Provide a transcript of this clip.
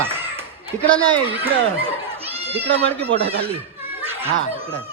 तिकडं नाही, इकडं, तिकडं मडकी फोडा चालली. हा, इकडं.